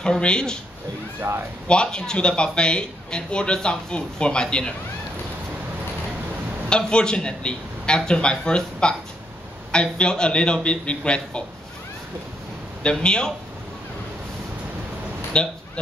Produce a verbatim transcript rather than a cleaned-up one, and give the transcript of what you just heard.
Courage, walk into the buffet and order some food for my dinner. Unfortunately, after my first bite, I felt a little bit regretful. The meal, the, the